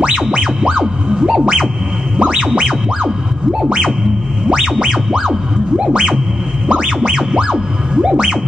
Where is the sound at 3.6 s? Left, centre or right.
Centre.